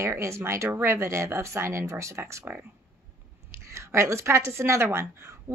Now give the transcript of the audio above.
There is my derivative of sine inverse of x squared. All right, let's practice another one.